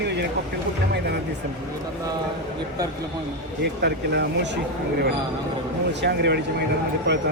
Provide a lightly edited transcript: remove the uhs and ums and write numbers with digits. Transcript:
नियोजन कॉकटेल कुठल्या मैदानात दिसेल? आता 1 तारखेला पण. 1 तारखेला मुळशी आंग्रेवाडी. मुळशी आंग्रेवाडीच्या मैदानामध्ये पळताना.